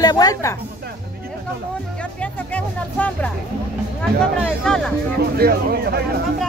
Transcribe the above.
De vuelta. Yo pienso que es una alfombra de sala. Sí, alfombra.